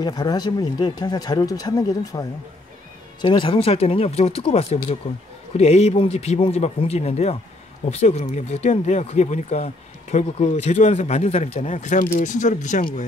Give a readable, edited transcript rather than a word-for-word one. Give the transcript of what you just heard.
그냥 바로 하신 분인데 이렇게 항상 자료를 좀 찾는 게 좀 좋아요. 제가 자동차 할 때는요, 무조건 뜯고 봤어요, 무조건. 그리고 A 봉지, B 봉지 막 봉지 있는데요. 없어요. 그런 게 무조건 떼었는데요. 그게 보니까 결국 그 제조하는 사람, 만든 사람 있잖아요. 그 사람들 순서를 무시한 거예요.